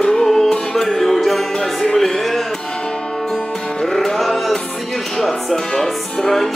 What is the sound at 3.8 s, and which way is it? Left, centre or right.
Music, centre.